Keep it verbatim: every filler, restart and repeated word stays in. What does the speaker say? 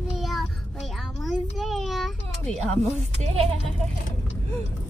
We are we almost there. We almost there.